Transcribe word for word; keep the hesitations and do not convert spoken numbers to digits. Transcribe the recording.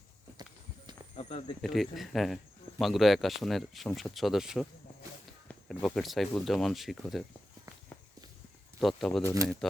আপনারা দেখতে এটি হ্যাঁ, মাগুরা এক আসনের সংসদ সদস্য অ্যাডভোকেট সাইফুজ্জামান শিখরের তত্ত্বাবধানে।